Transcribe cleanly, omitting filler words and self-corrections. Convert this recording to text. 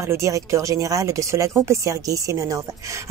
Le directeur général de Sola Group, Sergei Semenov.